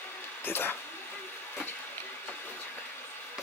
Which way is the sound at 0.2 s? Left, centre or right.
Left.